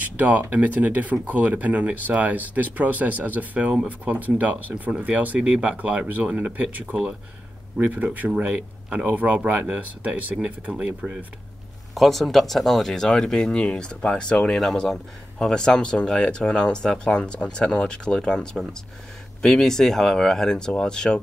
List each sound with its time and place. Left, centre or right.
0.0 s speech: right
11.9 s speech: centre